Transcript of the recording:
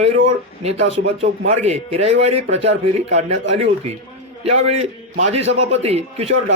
Road, नेता सुभाष चौक मार्गे रविवारी प्रचार फेरी काढण्यात आली होती. यावेळी माजी सभापती किशोर.